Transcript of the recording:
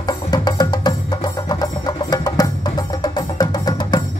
(no speech)